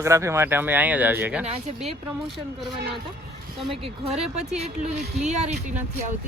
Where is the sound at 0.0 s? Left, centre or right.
Centre.